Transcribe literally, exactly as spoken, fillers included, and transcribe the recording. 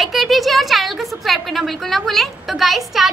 Like कर दीजिए और चैनल को सब्सक्राइब करना बिल्कुल ना भूलें। तो गाइस स्टार्ट।